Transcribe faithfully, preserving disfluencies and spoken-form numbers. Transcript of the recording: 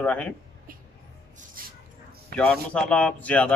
रहीम। चाट मसाला आप ज़्यादा।